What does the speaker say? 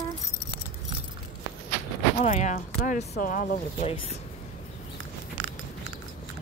Hold on, y'all. Sorry, it's so all over the place.